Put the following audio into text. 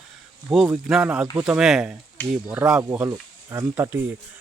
భూ విజ్ఞాన అద్భుతమే ఈ బొర్రా గుహలు. అంతటి.